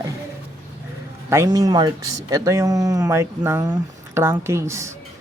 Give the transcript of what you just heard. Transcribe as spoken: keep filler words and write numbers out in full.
Timing marks. Ito yung mark ng crankcase.